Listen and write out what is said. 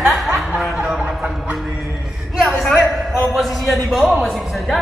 Aman kalau makan begini. Enggak, misalnya kalau posisinya di bawah masih bisa.